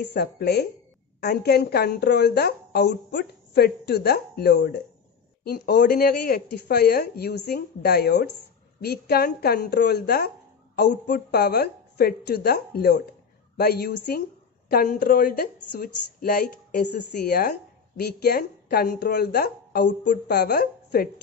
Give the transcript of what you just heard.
Supply and can control the output fed to the load. In ordinary rectifier using diodes, we can't control the output power fed to the load. By using controlled switch like SCR, we can control the output power fed.